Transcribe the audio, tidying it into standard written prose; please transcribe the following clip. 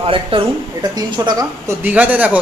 আরেকটা রুম, এটা 300 টাকা। তো দীঘাতে দেখো।